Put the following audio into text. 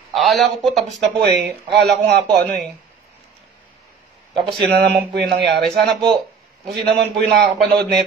Akala ko po tapos na po eh. Akala ko nga po ano eh. Tapos yun na naman po yung nangyari. Sana po, kung sino naman po yung nakakapanood nito,